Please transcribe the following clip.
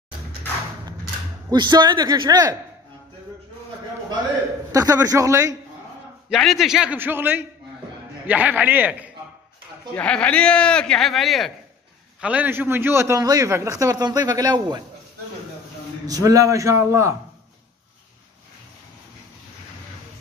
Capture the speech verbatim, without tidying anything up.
وش سوى عندك يا شعيب؟ اختبر شغلك يا أبو خليل. تختبر شغلي؟ يعني انت شاك بشغلي؟ يا حيف عليك، يا حيف عليك، يا حيف عليك. خلينا نشوف من جوا تنظيفك، نختبر تنظيفك الأول. بسم الله ما شاء الله.